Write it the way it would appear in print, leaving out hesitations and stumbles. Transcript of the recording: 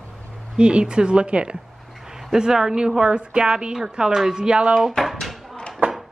He eats his lick it. This is our new horse, Gabby. Her color is yellow.